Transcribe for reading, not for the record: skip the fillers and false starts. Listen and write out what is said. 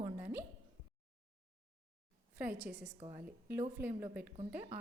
బోండాని fry చేసేసుకోవాలి. లో ఫ్లేమ్లో పెట్టుకుంటే.